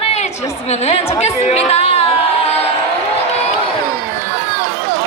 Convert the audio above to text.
주셨으면 좋겠습니다.